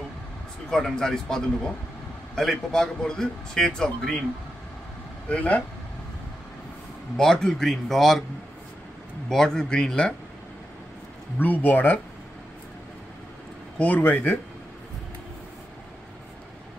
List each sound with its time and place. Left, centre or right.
0.7 s a man's voice: centre
5.3 s speech: centre
7.2 s speech: centre
9.3 s a man's voice: centre
11.3 s speech: left
13.7 s speech: centre